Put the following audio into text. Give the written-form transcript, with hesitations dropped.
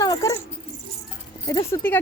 உட்காரு. ஏதோ சுற்றி.